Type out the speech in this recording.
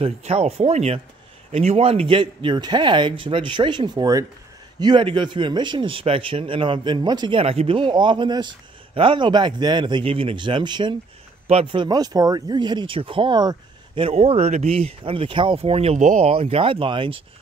To California and you wanted to get your tags and registration for it, you had to go through an emission inspection. And once again, I could be a little off on this, and I don't know back then if they gave you an exemption, but for the most part, you had to get your car in order to be under the California law and guidelines.